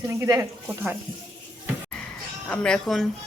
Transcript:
নাকি দেখ কোথায়। আমরা এখন।